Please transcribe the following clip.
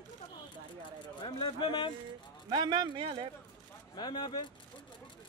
Ma'am left में ma'am. Ma'am ma'am यहाँ left. Ma'am यहाँ पे।